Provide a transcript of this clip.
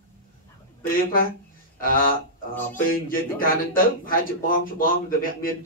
ពេលខ្លះពេលនិយាយពីការហ្នឹងទៅប្រហែលជាបងច្បងឬក៏អ្នកមាន។